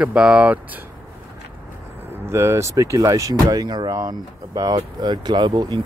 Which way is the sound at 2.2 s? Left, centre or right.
Right.